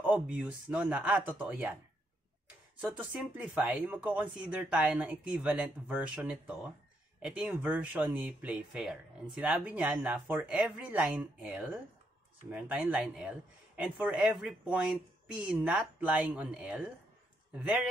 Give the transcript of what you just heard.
Obvious, no, na totoo yan. So to simplify, magko-consider tayo ng equivalent version nito. Ito yung version ni Playfair. And sinabi niya na for every line L, so meron tayong line L, and for every point P not lying on L, there